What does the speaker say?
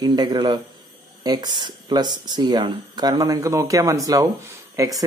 Integral X plus C ആണ്. കാരണം നിങ്ങൾക്ക് നോക്കിയാൽ മനസ്സിലാവും, എക്സ്.